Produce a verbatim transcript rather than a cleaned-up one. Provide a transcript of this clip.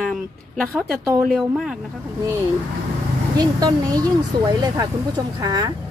แล้วเขาจะโตเร็วมากนะคะนี่ ยิ่งต้นนี้ยิ่งสวยเลยค่ะ คุณผู้ชมคะ